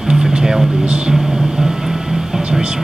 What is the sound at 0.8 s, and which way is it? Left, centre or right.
Speech, right.